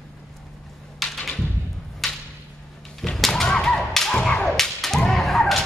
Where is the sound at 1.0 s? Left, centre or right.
Centre.